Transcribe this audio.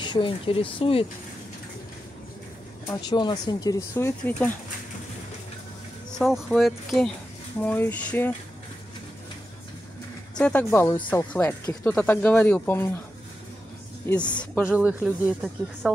Еще интересует. А что у нас интересует, Витя? Салфетки моющие. Это я так балуюсь салфетки. Кто-то так говорил, помню, из пожилых людей таких.